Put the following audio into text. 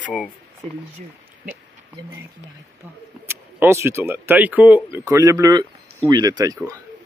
Fauve. C'est le jeu. Mais il y en a un qui n'arrête pas. Ensuite, on a Taiko, le collier bleu. Où il est Taiko?